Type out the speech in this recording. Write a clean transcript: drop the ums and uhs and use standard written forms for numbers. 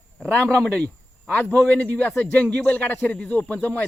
राम राम मंडळी, आज भव्य आणि दिव्य असं जंगी बैलगाडा शर्यतीचं ओपनचं.